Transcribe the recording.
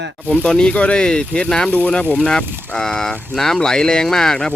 ผมตอนนี้ก็ได้ test น้ำดูนะผมนะครับน้ำไหลแรงมากนะ